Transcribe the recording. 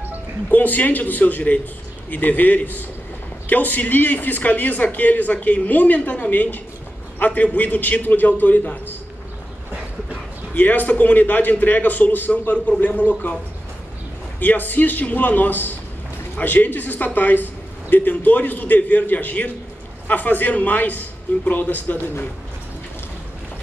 Consciente dos seus direitos e deveres, que auxilia e fiscaliza aqueles a quem momentaneamente atribuído o título de autoridades. E esta comunidade entrega a solução para o problema local. E assim estimula nós, agentes estatais, detentores do dever de agir, a fazer mais em prol da cidadania.